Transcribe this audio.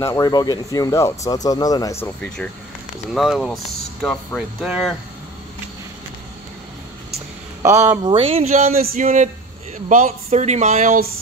Not worry about getting fumed out. So that's another nice little feature. There's another little scuff right there. Range on this unit, about 30 miles.